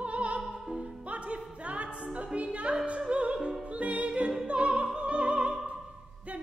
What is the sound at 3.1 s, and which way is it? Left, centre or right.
Opera, right.